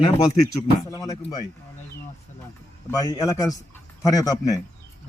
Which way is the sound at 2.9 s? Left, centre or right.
Centre.